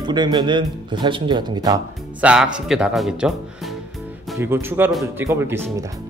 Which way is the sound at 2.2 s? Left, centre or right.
Centre.